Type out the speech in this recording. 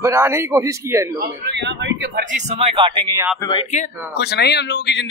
बनाने की कोशिश की है इन लोगों ने। यहाँ बैठ के फर्जी समय काटेंगे, यहाँ पे बैठ के। कुछ नहीं हम लोगों की।